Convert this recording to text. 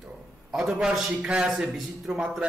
অতঃপর শিক্ষায় আছে বিচিত্র মাত্রা।